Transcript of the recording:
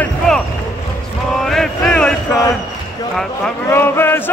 Morning, feeling fine. Rovers.